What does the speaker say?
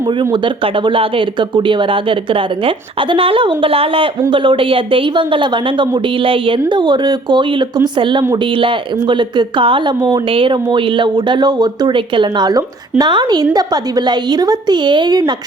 முழு முதற் கடவுளாக இருக்கக்கூடியவராக இருக்கிறாருங்க. அதனால உங்களால உங்களுடைய தெய்வங்களை வணங்க முடியல, எந்த ஒரு கோயிலுக்கும் செல்ல முடியல, உங்களுக்கு காலமோ நேரமோ இல்லை உடலோ ஒத்துழைக்கலனாலும் நான் இந்த பதிவில் 27